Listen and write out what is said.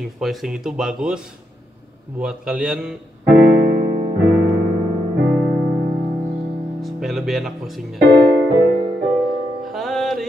Voicing itu bagus buat kalian supaya lebih enak voicingnya. Hari.